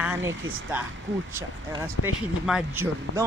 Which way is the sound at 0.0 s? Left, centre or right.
Centre.